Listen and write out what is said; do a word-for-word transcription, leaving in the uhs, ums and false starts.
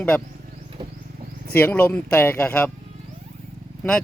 แบบ เสียงลมแตกอะครับ น่า